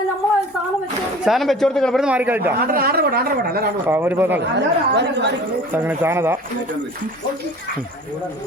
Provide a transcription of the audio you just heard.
സാധനം വെച്ചു കൊടുത്ത് ഇവിടുന്ന് മാറിക്കഴിട്ടാ. ആ, ഒരു പോന്നാളെ അങ്ങനെ സാധനതാ.